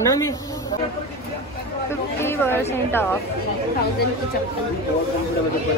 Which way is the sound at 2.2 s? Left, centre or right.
Centre.